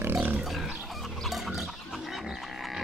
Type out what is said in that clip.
(no speech)